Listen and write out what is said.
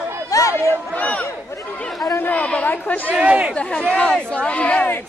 Let him go! What did he do? I don't know, but I questioned the head cop, so I'm mad.